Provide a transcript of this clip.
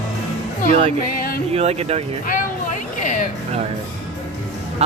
You like it? You like it, don't you? I like it. All right.